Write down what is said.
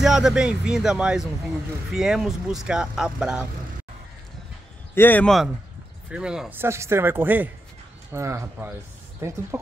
Rapaziada, bem-vinda a mais um vídeo. Viemos buscar a Brava. E aí, mano? Firme ou não? Você acha que esse trem vai correr? Ah, rapaz, tem tudo pra